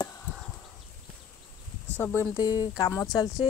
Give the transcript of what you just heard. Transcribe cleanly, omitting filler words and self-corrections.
ସବୁ ଏମିତି କାମ ଚାଲିଛି।